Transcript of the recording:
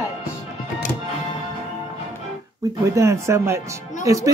We've done so much. It's been.